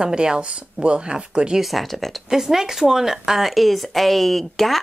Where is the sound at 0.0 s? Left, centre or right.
Right.